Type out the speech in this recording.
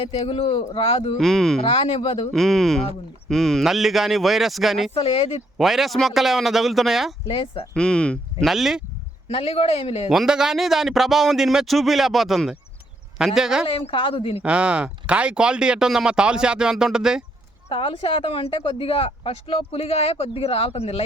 తెగులు రాదు, రానివ్వదు. బాగుంది. నల్లి కానీ వైరస్ కానీ? అసలు ఏది. వైరస్ మొక్కలు ఏమన్నా తగులుతున్నాయా? లేదు సార్. నల్లి? నల్లి కూడా ఏమి లేదు. ఉంది కానీ దాని ప్రభావం దీని మీద చూపించలేకపోతుంది, అంతేగా? దానివల్ల ఏం కాదు దీనికి. కాయ క్వాలిటీ ఎట్టుందమ్మా? తాలు శాతం ఎంత ఉంటుంది? తాలు శాతం అంటే కొద్దిగా ఫస్ట్ లో పులిగాయ కొద్దిగా రాలుతుంది.